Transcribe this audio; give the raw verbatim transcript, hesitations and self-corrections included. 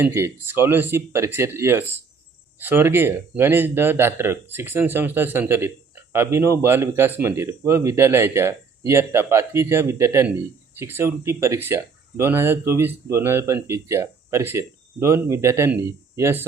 यांचे स्कॉलरशिप परीक्षेत यश. स्वर्गीय गणेश the Dhatrak शिक्षण संस्था संचालित अभिनव बाल विकास मंदिर व विद्यालयाच्या इयत्ता पाचवीच्या विद्यार्थ्यांनी शिष्यवृत्ती परीक्षा दोन हजार चोवीस दोन हजार पंचवीसच्या परीक्षेत दोन विद्यार्थ्यांनी यश.